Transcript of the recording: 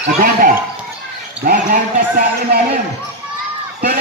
Maganda. Gaganda sa ilalim.